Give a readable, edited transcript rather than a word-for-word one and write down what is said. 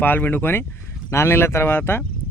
పాలు పిండుకొని 4 నెలల తర్వాత.